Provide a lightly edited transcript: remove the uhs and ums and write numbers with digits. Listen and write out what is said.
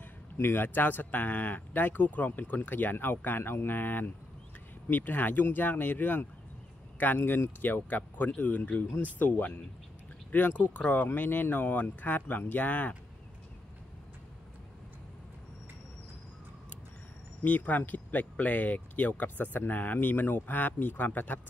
เหนือเจ้าชะตา ได้คู่ครองเป็นคนขยันเอาการเอางาน มีปัญหายุ่งยากในเรื่องการเงินเกี่ยวกับคนอื่นหรือหุ้นส่วน เรื่องคู่ครองไม่แน่นอนคาดหวังยาก มีความคิดแปลกๆเกี่ยวกับศาสนา มีมโนภาพ มีความประทับ